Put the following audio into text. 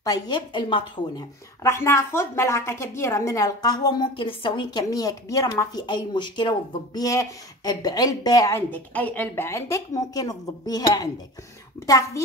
طيب المطحونة. راح ناخذ ملعقة كبيرة من القهوة، ممكن تسوين كمية كبيرة ما في أي مشكلة، وتضبيها بعلبة عندك، أي علبة عندك ممكن تضبيها عندك. بتاخذين.